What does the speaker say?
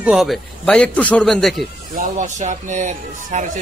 হবে ভাই, একটু সরবেন দেখি। লাল বাদশা আপনার 4.5।